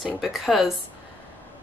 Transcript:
Because